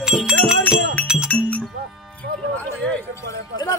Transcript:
என்ன?